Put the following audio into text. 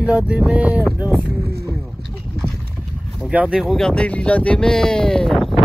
Lilas des mers, bien sûr. Regardez, regardez Lilas des mers.